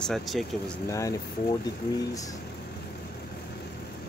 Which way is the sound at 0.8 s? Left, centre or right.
Centre.